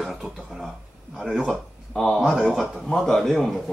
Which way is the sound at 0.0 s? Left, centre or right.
Centre.